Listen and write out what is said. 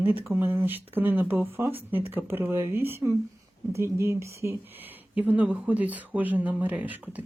Нитка у мене, значить, тканина Belfast, нитка ПРВ 8 DMC, і воно виходить схоже на мережку.